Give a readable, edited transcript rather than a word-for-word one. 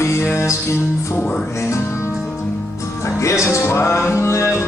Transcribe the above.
Asking for her hand. I guess it's why he left.